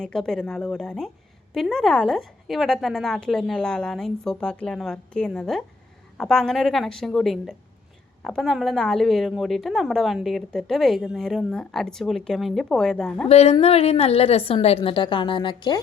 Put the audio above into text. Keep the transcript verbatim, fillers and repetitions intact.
പെരുന്നാൾ കൂടാനേ. പിന്നെ ഒരാൾ ഇവിടെ തന്നെ നാട്ടിൽ തന്നെയുള്ള ആളാണ്, ഇൻഫോ പാർക്കിലാണ് വർക്ക് ചെയ്യുന്നത്. അപ്പോൾ അങ്ങനെ ഒരു കണക്ഷൻ കൂടിയുണ്ട്. അപ്പോൾ നമ്മൾ നാല് പേരും കൂടിയിട്ട് നമ്മുടെ വണ്ടി എടുത്തിട്ട് വൈകുന്നേരം ഒന്ന് അടിച്ചു പൊളിക്കാൻ വേണ്ടി പോയതാണ്. വരുന്ന വഴി നല്ല രസമുണ്ടായിരുന്നു കേട്ടോ കാണാനൊക്കെ.